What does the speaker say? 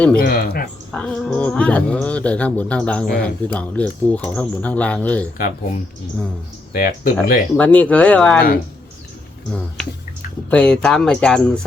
แหม เออ โอ้ พี่น้องเอ้ย ได้ทั้งบนทั้งล่างว่าซั่น พี่น้อง เลขปู่เขาทั้งบนทั้งล่างเลย ครับผม แตกตึมเลย บัดนี้ก็เลยว่า เออ ไปถามอาจารย์